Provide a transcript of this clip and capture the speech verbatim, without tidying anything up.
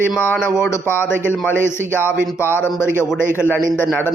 விமான ஓடு பாதையில் மலேசியாவின் பாரம்பரிய உடைகள் அணிந்த நடன.